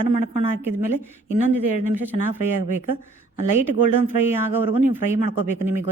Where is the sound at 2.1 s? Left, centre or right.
Right.